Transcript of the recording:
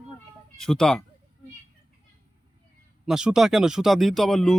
সুতা না, সুতা কেন? সুতা দিয়ে তো আবার।